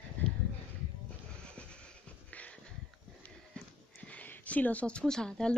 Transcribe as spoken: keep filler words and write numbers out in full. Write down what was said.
Sì, lo so, scusate.